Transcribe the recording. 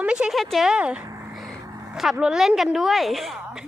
ไม่ใช่แค่เจอ ขับรถเล่นกันด้วย